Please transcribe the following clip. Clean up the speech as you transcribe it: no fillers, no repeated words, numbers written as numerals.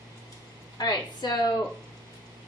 All right, so.